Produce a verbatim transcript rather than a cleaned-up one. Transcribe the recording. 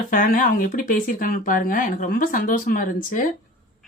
Fan. அவங்க எப்படி பேசியிருக்காங்கன்னு பாருங்க. எனக்கு ரொம்ப சந்தோஷமா இருந்துச்சு.